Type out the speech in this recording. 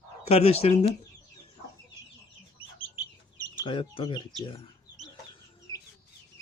Kardeşlerinden. Hayat da garip ya.